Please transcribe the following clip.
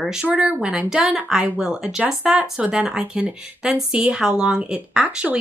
Or shorter. When I'm done, I will adjust that so then I can then see how long it actually